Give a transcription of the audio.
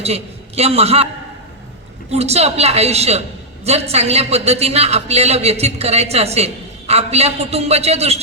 की या पुढचं आपलं आयुष्य जर चांगल्या पद्धतीनं आपल्याला व्यथित करायचं असेल, आपल्या कुटुंबाच्या दृष्टी.